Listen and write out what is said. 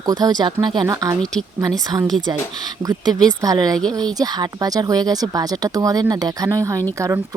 কোথাও যাক না কেন আমি ঠিক মানে সঙ্গে যাই, ঘুরতে বেশ ভালো লাগে। তো এই যে হাট বাজার হয়ে গেছে, বাজারটা তোমাদের না দেখানোই হয়নি, কারণ।